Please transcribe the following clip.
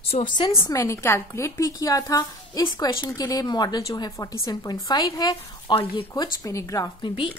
So since मैंने calculate भी किया था इस क्वेश्चन के लिए, मॉडल जो है 47.5 है और ये कुछ मेरे ग्राफ में भी।